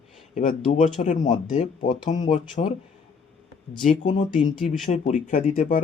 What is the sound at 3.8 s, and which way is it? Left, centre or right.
Speech, left.